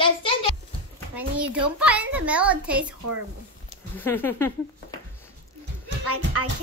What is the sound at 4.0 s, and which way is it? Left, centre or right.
Speech, centre.